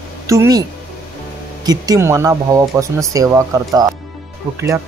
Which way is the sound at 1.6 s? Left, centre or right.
Centre.